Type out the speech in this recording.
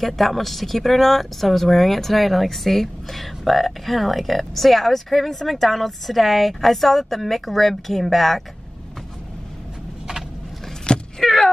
It that much to keep it or not, so I was wearing it today to like see, but I kind of like it. So yeah, I was craving some McDonald's today. I saw that the McRib came back.